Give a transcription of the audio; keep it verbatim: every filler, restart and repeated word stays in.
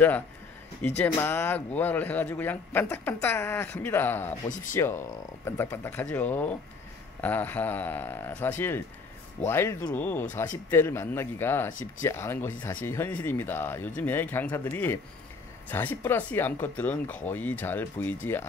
자, 이제 막 우화를 해가지고 그냥 반딱반딱 합니다. 보십시오. 반딱반딱하죠. 아하, 사실 와일드로 사십 대를 만나기가 쉽지 않은 것이 사실 현실입니다. 요즘에 강사들이 사십 플러스의 암컷들은 거의 잘 보이지